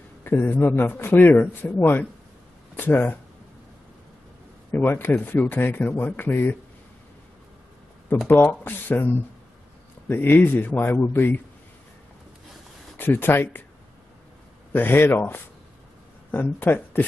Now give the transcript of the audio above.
Because there's not enough clearance. It won't clear the fuel tank, and it won't clear the box. And the easiest way would be to take the head off and